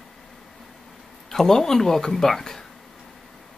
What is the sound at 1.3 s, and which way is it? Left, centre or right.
Speech, centre.